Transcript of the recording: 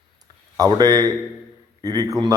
അവിടെ ഇരിക്കുന്ന.